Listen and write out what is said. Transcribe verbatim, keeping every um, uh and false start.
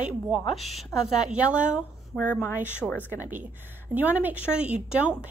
Wash of that yellow where my shore is gonna be. And you wanna make sure that you don't